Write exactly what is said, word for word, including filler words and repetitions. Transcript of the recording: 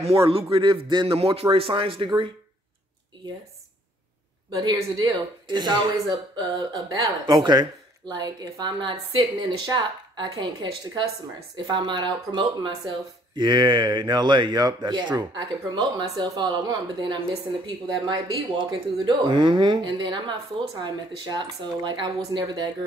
More lucrative than the mortuary science degree? Yes. But here's the deal. It's always a, a, a balance. Okay. So, like, if I'm not sitting in the shop, I can't catch the customers. If I'm not out promoting myself. Yeah, in L A, yep, that's true. yeah, I can promote myself all I want, but then I'm missing the people that might be walking through the door. Mm-hmm. And then I'm not full-time at the shop, so, like, I was never that girl.